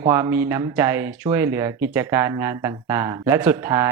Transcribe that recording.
ความมีน้ำใจช่วยเหลือกิจการงานต่างๆ และสุดท้าย